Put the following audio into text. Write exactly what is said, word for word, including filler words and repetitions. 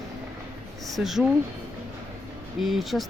Сижу і, чесно.